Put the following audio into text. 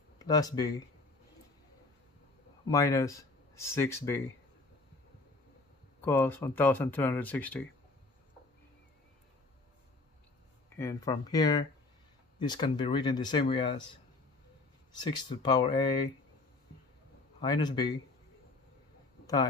plus b minus 6b equals 1260. And from here, this can be written the same way as 6 to the power a minus b times.